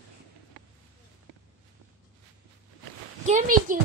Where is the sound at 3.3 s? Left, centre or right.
Right.